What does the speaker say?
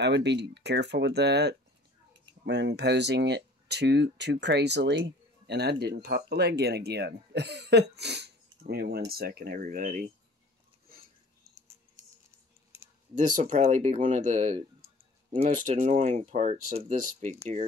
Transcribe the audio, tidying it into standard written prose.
I would be careful with that when posing it too crazily. And I didn't pop the leg in again. Give me 1 second, everybody. This will probably be one of the most annoying parts of this figure.